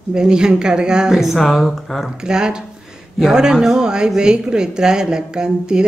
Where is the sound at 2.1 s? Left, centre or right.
Centre.